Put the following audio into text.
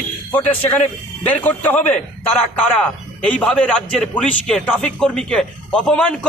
Footage সেখানে বের করতে হবে। তারা কারা? এইভাবে রাজ্যের পুলিশকে, ট্রাফিক কর্মীকে অপমান।